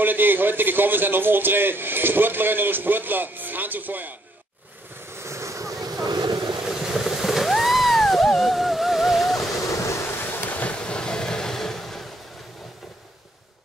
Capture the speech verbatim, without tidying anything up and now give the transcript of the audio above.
Alle, die heute gekommen sind, um unsere Sportlerinnen und Sportler anzufeuern.